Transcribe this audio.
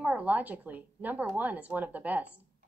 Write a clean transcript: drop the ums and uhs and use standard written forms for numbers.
Numerologically, number 1 is one of the best.